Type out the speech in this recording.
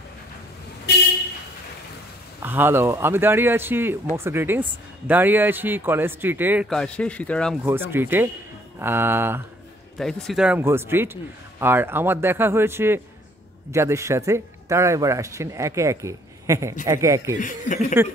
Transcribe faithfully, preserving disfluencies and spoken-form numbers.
Hello, আমি দাঁড়িয়ে আছি, মোক্সা গ্রিটিংস, দাঁড়িয়ে আছি কলেজ স্ট্রিটের কাছে সীতারাম ঘোষ স্ট্রিটে, তাই তো, সীতারাম ঘোষ স্ট্রিট। আর আমার দেখা হয়েছে যাদের সাথে, তারা এবার আসছেন একে একে একে একে।